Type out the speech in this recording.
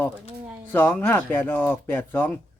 อก 258 ออก 82